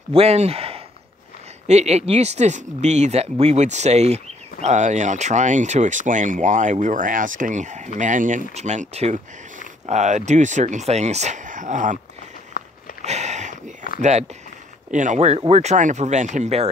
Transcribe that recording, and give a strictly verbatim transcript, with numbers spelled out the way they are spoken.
When it, it used to be that we would say, uh, you know, trying to explain why we were asking management to uh, do certain things, um, that, you know, we're, we're trying to prevent embarrassment.